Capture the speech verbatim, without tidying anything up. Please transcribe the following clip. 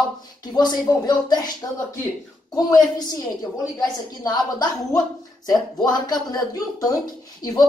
Que vocês vão ver eu testando aqui como é eficiente. Eu vou ligar isso aqui na água da rua, certo? Vou arrancar a torneira de um tanque e vou